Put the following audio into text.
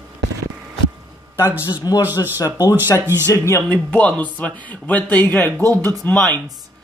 Также можешь получать ежедневный бонус в этой игре Golden Mines.